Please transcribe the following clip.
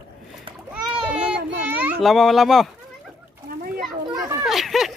Lama, lama.